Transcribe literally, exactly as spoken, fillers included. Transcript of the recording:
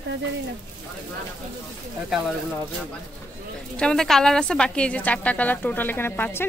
কালারগুলো হবে, এটার মধ্যে কালার আছে, বাকি এই যে চারটা কালার টোটাল এখানে পাচ্ছেন।